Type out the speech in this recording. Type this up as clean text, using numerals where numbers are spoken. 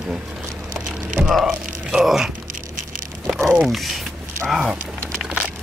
Oh, ah.